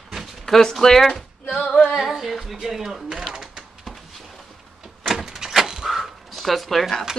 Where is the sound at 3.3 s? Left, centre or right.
Centre.